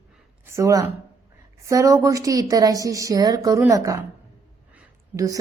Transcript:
16. सर्व गोष्टी इतरांशी शेअर करू नका. दुसरं.